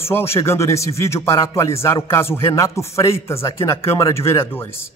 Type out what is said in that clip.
Pessoal, chegando nesse vídeo para atualizar o caso Renato Freitas aqui na Câmara de Vereadores.